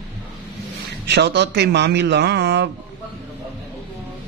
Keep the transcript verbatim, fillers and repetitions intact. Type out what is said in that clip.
Shout out kay Mommy Love.